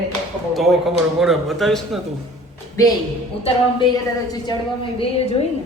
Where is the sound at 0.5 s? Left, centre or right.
Centre.